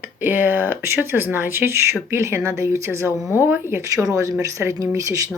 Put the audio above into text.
Що це значить? Що пільги надаються за умови, якщо розмір середньомісячного